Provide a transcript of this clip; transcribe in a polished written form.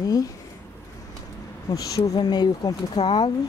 Com chuva é meio complicado.